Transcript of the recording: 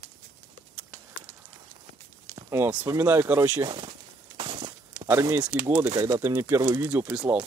О, вспоминаю, короче, армейские годы, когда ты мне первое видео прислал.